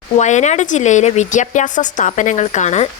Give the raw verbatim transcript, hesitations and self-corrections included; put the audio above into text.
വയനാട് ജില്ലയിലെ വിദ്യാഭ്യാസ സ്ഥാപനങ്ങൾക്കാണ്.